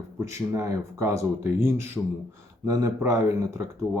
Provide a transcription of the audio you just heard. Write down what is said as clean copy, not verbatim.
Починає вказувати іншому на неправильне трактування.